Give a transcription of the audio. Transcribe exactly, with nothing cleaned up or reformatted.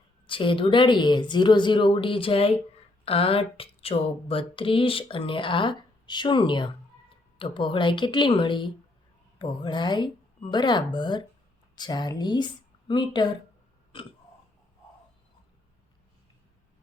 છેદ ઉડાડીએ, zero zero ઉડી જાય, આઠ ચોક બત્રીસ અને આ શૂન્ય. તો પહોળાઈ કેટલી મળી? પહોળાઈ બરાબર ચાલીસ મીટર.